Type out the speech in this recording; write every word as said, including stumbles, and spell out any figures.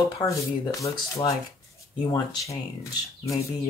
A part of you that looks like you want change. Maybe